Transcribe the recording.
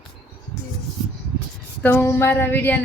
તો હું મારા વિડીયાને.